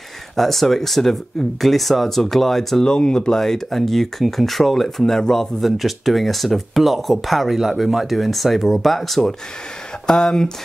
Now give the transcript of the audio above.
So it sort of glissades or glides along the blade and you can control it from there rather than just doing a sort of block or parry like we might do in saber or backsword.